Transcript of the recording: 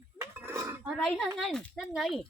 อะไรนั่นไงนั่นไง